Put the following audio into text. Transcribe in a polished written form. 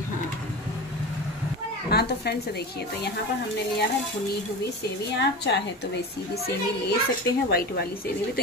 हाँ तो फ्रेंड्स देखिए, तो यहाँ पर हमने लिया है भुनी हुई सेवी। आप चाहे तो वैसी भी सेवी ले सकते हैं, वाइट वाली सेवी भी। तो।